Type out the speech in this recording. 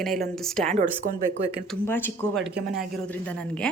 ಇಲ್ಲೊಂದು ಸ್ಟ್ಯಾಂಡ್ ಹೊಡ್ಸ್ಕೊಬೇಕು, ಯಾಕೆಂದರೆ ತುಂಬ ಚಿಕ್ಕ ಅಡುಗೆ ಮನೆ ಆಗಿರೋದ್ರಿಂದ ನನಗೆ.